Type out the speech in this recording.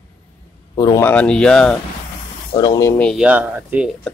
Urung mangan iya, urung mimi iya, ati.